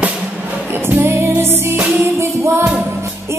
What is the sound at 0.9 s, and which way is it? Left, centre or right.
Music, right.